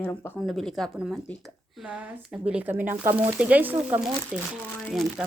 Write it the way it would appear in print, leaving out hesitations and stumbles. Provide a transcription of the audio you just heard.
Meron pa akong nabili kahapon ng mantika. Plus Nagbili kami ng kamote, guys. Oh, kamote. Yan,